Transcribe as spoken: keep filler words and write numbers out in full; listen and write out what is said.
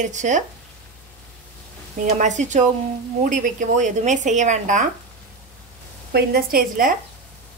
நீங்கள் மசிச்சோ மூடி வைக்கவோ எதுவுமே செய்ய வேண்டாம். இப்போ இந்த ஸ்டேஜில்.